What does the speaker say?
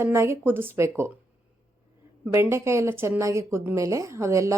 ಚೆನ್ನಾಗಿ ಕುದಿಸ್ಬೇಕು. ಬೆಂಡೆಕಾಯಿ ಎಲ್ಲ ಚೆನ್ನಾಗಿ ಕುದ್ಮೇಲೆ ಅದೆಲ್ಲ.